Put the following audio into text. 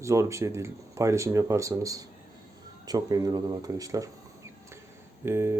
Zor bir şey değil. Paylaşım yaparsanız çok memnun olurum arkadaşlar.